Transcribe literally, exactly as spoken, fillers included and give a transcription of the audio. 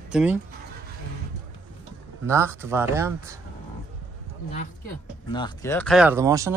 Yetti ming. Naqd variant. Naqdga. Naqdga. Qayerda mashina?